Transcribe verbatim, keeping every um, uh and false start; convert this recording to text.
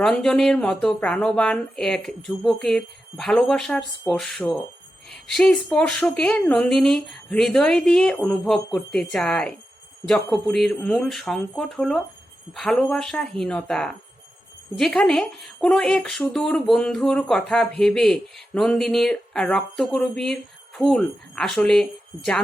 রঞ্জনের মতো প্রাণবান এক যুবকের ভালোবাসার স্পর্শ। সেই স্পর্শকে নন্দিনী হৃদয় দিয়ে অনুভব করতে চায়। যক্ষপুরীর মূল সংকট হল ভালোবাসাহীনতা, যেখানে কোনো এক সুদূর বন্ধুর কথা ভেবে নন্দিনীর রক্তকরবীর ফুল আসলে।